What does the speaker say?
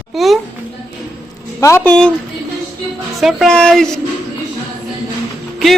Bapu, surprise. के?